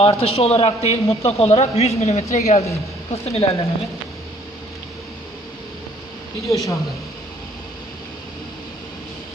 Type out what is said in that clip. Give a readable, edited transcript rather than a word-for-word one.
Artışlı olarak değil, mutlak olarak 100 mm geldi. Kıstım ilerlememi. Gidiyor şu anda.